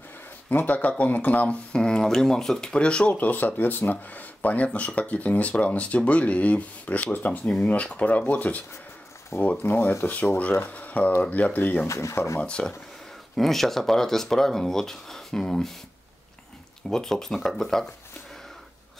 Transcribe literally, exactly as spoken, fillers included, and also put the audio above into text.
Ну, так как он к нам в ремонт все-таки пришел, то, соответственно, понятно, что какие-то неисправности были, и пришлось там с ним немножко поработать. Вот, но это все уже для клиента информация. Ну, сейчас аппарат исправен, вот, вот, собственно, как бы так.